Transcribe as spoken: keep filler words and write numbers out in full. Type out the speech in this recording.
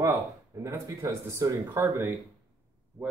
Well, and that's because the sodium carbonate,